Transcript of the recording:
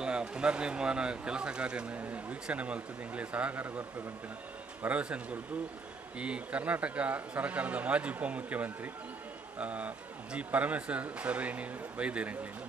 ಪುನರ್ನಿರ್ಮಾಣ ಕೆಲಸ ಕಾರ್ಯನ ವೀಕ್ಷಣೆ ಮಲ್ತದೆ ಎಂಗ್ಲೆ ಸಹಕಾರ ಕೊರ್ಪೆ ಪನ್ಪಿನ ಭರವಸೆಯನ್ನು ಕೊರ್ದು ಈ ಕರ್ನಾಟಕ ಸರ್ಕಾರದ ಮಾಜಿ ಉಪಮುಖ್ಯಮಂತ್ರಿ ಜಿ ಪರಮೇಶ್ವರ್ ಸರ್ ಇನಿ ಬೈದೇರು ಎಂಕ್ಲೆನ್.